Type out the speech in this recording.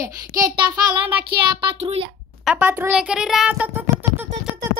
Quem tá falando aqui é a patrulha. A patrulha querida.